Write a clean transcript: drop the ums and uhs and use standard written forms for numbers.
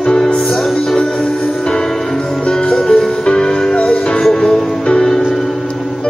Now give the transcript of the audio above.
さみだれの中で愛子も。